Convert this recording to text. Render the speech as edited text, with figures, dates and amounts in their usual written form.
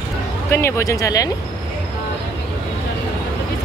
कन्या भोजन चाले नी।